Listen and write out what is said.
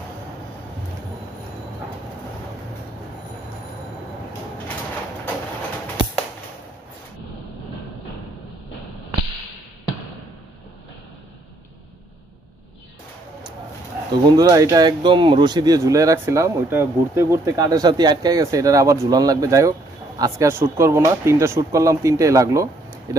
তো বন্ধুরা, এটা একদম রশি দিয়ে ঝুলিয়ে রাখছিলাম, ওইটা ঘুরতে ঘুরতে কাঠের সাথে আটকে গেছে, এটা আবার ঝুলান লাগবে। যাই হোক, আজকে আর শ্যুট করবো না, তিনটা শ্যুট করলাম, তিনটেই লাগলো। এটা।